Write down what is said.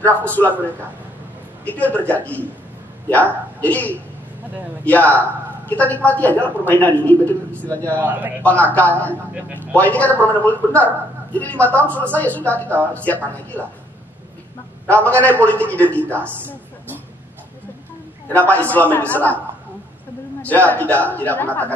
Draft usulan mereka. Itu yang terjadi. Ya, jadi ya kita nikmati aja lah permainan ini, betul istilahnya Bang Aka. Wah, ini kan permainan politik benar. Jadi 5 tahun selesai ya sudah, kita siapkan lagi lah. Nah, mengenai politik identitas, kenapa Islam yang diserang? Saya tidak mengatakan.